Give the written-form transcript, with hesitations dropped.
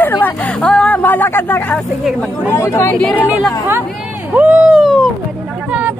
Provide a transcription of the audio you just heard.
Oh, malakad na. Sige, magmotor. Diri nila ka. Woo!